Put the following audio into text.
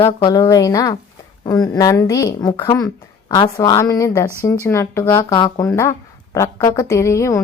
కొలువైన నంది ముఖం ఆ స్వామిని దర్శించినట్టుగా కాకుండా ప్రక్కకు తిరిగి.